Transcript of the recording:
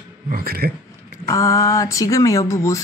아, 그래? 아, 지금의 여부 모습.